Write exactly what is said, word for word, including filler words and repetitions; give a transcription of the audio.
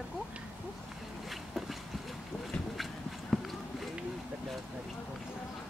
Pedal.